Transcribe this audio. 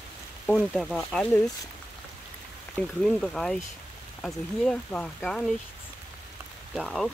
Und da war alles im grünen Bereich. Also hier war gar nichts, da auch.